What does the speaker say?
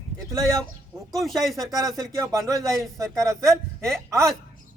इथलं या हुकुमशाही सरकार असेल किंवा भांडवलशाही सरकार असेल, हे आज.